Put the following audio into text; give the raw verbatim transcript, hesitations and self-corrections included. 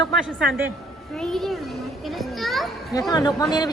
Lokman şimdi sende. Ben gidiyorum arkadaşlar. Yakın Lokman yeni.